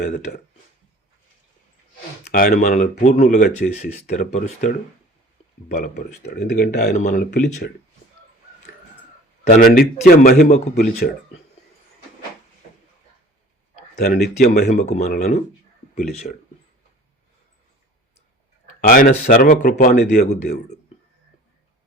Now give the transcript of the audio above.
మీదట ఆయన మనల్ని పూర్ణులుగా చేసి స్థిరపరుస్తాడు, బలపరుస్తాడు. ఎందుకంటే ఆయన మనల్ని పిలిచాడు, తన నిత్య మహిమకు పిలిచాడు. తన నిత్య మహిమకు మనలను పిలిచాడు. ఆయన సర్వకృపానిధి అగు దేవుడు.